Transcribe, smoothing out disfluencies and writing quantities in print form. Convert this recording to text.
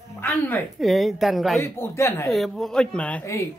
Ăn may. Ê, dăn nglay. Ê, bu dăn hả? Ê, bu ŭch ma. Ê,